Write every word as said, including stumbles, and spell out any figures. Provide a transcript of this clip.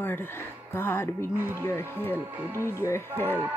Lord God, we need your help. We need your help.